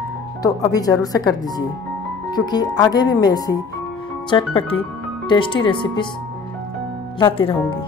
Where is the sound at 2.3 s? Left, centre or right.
Centre.